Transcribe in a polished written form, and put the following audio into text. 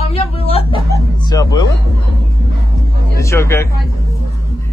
А у меня было. Все было? И чё, как?